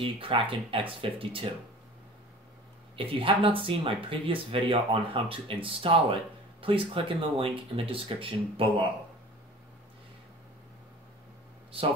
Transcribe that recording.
Kraken X52. If you have not seen my previous video on how to install it, please click in the link in the description below. So